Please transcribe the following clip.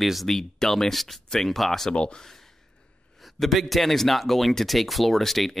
Is the dumbest thing possible. The Big Ten is not going to take Florida State.